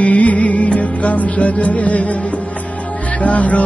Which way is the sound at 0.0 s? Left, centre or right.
Left.